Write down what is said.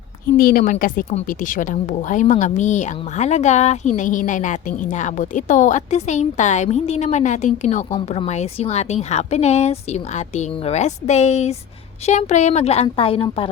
Hindi naman kasi kompetisyon ang buhay, mga mi. Ang mahalaga, hinay-hinay nating inaabot ito. At the same time, hindi naman natin kino-compromise yung ating happiness, yung ating rest days. Siyempre, maglaan tayo ng para